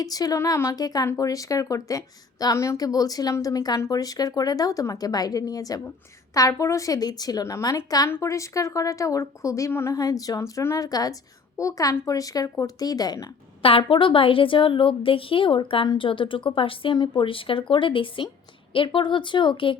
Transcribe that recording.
দিচ্ছিল না আমাকে কান পরিষ্কার করতে। তো আমি ওকে বলছিলাম তুমি কান পরিষ্কার করে দাও, তোমাকে বাইরে নিয়ে যাব। তারপরও সে দিচ্ছিল না। মানে কান পরিষ্কার করাটা ওর খুবই মনে হয় যন্ত্রণার কাজ, ও কান পরিষ্কার করতেই দেয় না। তারপরও বাইরে যাওয়ার লোভ দেখিয়ে ওর কান যতটুকু পারছি আমি পরিষ্কার করে দিছি। এরপর হচ্ছে ওকে।